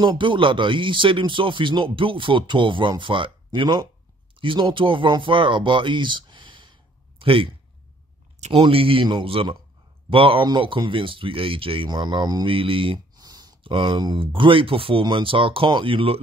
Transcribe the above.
Not built like that. He said himself he's not built for a 12-round fight, you know? He's not a 12-round fighter, but he's, hey, only he knows, innit? But I'm not convinced with AJ, man. I'm really, great performance. I can't, you look.